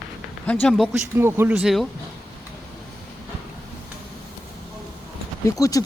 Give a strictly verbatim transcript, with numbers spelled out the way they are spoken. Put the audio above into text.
반찬 먹고 싶은 거 고르세요. 이 고추.